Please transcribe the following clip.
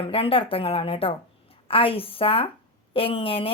രണ്ടർത്ഥങ്ങളാണ് കേട്ടോ. ഐസ എങ്ങനെ.